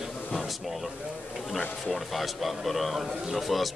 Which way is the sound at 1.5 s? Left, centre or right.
Centre.